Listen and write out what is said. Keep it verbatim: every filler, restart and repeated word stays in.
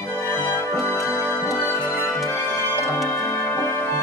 (no speech)